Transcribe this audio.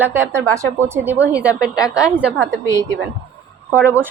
এলাকায় আপনার বাসায় পৌঁছে দিব। হিজাবের টাকা হিজাব হাতে পেয়ে দিবেন। ঘরে বসে।